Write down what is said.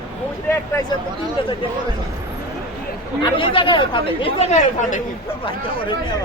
ওইটা একটা হিসাবে তিনটা চারটে করে। আর এই জায়গায় ফাটে, এই জায়গায় ফাটে।